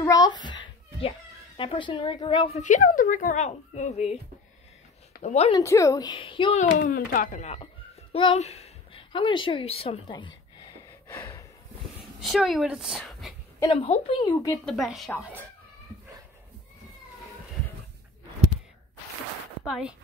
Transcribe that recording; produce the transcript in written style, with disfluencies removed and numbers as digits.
Ralph. Yeah, that person, Wreck-It Ralph. If you know the Wreck-It Ralph movie, the 1 and 2, you'll know what I'm talking about. Well, I'm going to show you something. Show you what it's, and I'm hoping you get the best shot. Bye.